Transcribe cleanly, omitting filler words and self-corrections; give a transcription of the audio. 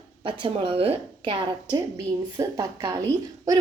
പച്ചമുളക്, carrot, beans, തക്കാളി, ഒരു